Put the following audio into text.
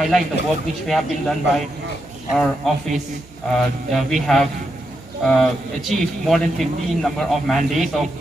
Highlight the work which we have been done by our office. We have achieved more than 15 number of mandates of